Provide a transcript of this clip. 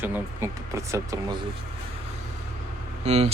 Ну, прицеп тормозить.